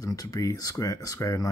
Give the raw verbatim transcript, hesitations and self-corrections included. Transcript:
Them to be square, square.